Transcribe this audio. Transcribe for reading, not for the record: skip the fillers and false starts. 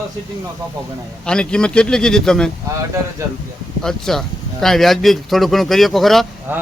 સીટિંગનો સોફો ગણાય. આની કિંમત કેટલી કીધી તમે? આ 18,000 રૂપિયા. અચ્છા, કાંઈ વ્યાજબી થોડું ઘણું કરી શકો ખરા? હા.